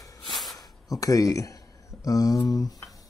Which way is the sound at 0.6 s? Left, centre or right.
Left.